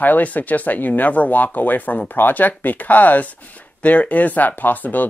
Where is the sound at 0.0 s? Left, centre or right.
Left.